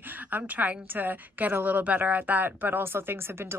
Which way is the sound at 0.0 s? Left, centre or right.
Right.